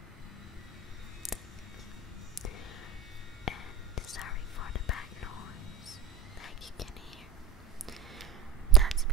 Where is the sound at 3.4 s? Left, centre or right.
Left.